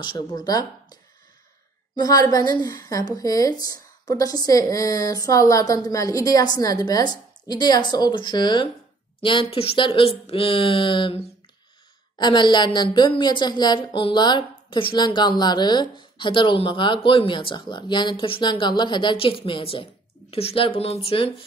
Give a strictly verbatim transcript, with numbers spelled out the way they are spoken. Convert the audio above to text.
Burada. Müharibənin, hə, bu heç. Buradakı e, suallardan deməli, ideyası nədir bəs? İdeyası odur ki, yəni türklər öz e, əməllərindən dönməyəcəklər, onlar tökülən qanları hədər olmağa qoymayacaqlar. Yəni tökülən qanlar hədər getməyəcək. Türklər bunun üçün.